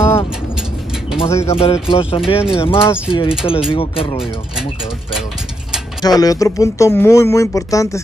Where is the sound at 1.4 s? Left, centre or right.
Left.